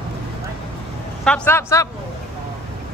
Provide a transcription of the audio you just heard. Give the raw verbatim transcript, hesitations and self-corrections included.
Stop, stop, stop.